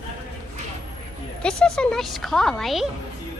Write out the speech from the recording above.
This is a nice car, right?